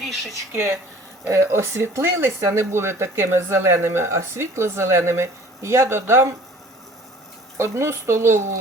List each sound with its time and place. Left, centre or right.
0.5 s speech: right
7.6 s speech: right